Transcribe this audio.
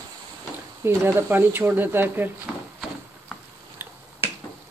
ये ज़्यादा पानी छोड़ देता है फिर।